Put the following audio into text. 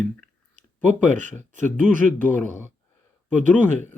По-перше, це дуже дорого. По-друге,